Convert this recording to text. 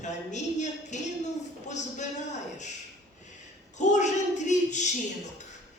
Каміння кинув, позбираєш. Кожен твій вчинок.